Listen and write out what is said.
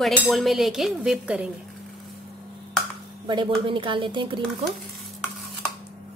बड़े बोल में लेके व्हिप करेंगे। बड़े बोल में निकाल लेते हैं क्रीम को।